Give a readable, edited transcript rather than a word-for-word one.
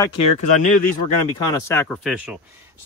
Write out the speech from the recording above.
Back here, because I knew these were going to be kind of sacrificial.